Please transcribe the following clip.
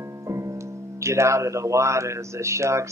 Get out of the water as the sharks.